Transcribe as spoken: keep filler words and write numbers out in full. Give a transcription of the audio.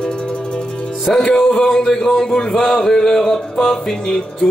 Cinq heures au vent des grands boulevards et l'heure a pas fini de tourner.